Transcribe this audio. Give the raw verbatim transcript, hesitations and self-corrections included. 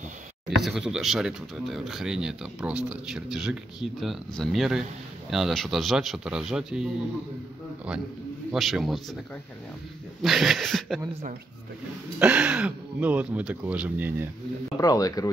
Если хоть кто-то шарит вот в этой вот хрени, это просто чертежи какие-то, замеры. И надо что-то сжать, что-то разжать и... Вань, ваши эмоции. Така херня. Ми не знаємо, що це таке. Ну вот мы такого же мнения. Брал я, короче,